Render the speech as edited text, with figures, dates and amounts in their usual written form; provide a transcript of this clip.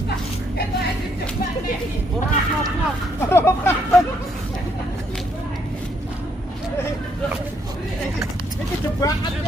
Ora apa-apa. Iki jebakan.